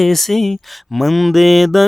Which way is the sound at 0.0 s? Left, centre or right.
Centre.